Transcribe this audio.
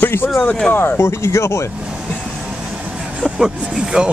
Put it on the car. Where are you going? Where's he going?